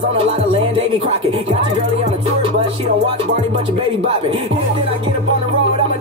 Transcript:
On a lot of land, Davy Crockett. Got your girlie on a tour bus, she don't watch Barney, but your baby bopping. Hit it, then I get up on the road, I'm a